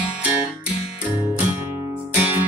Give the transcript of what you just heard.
(no speech)